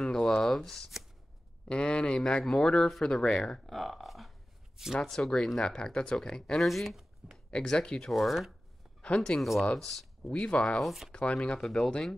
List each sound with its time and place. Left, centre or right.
0.0 s a sound: centre
1.7 s speech: centre
7.5 s speech: centre
8.1 s speech: centre
10.2 s speech: centre
10.8 s speech: centre
11.1 s speech: centre